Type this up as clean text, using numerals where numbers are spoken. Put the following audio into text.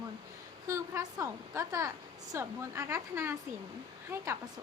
มนต์คือพระสงฆ์ก็จะสวดมนต์อาราธนาศีลให้กับประส